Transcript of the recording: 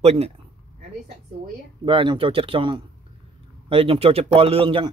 ពេញនេះ អានេះសាច់ស្រួយ។ បាទខ្ញុំចូលចិត្តខ្យងហ្នឹងហើយខ្ញុំចូលចិត្តពណ៌លឿងអញ្ចឹង។